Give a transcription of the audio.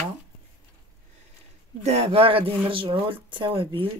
دابا غادي نرجعوا للتوابل.